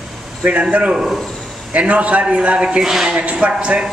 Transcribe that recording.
వీళ్ళందరూ ఎన్నోసార్లు ఇలాగ చేసిన ఎక్స్పర్ట్స్.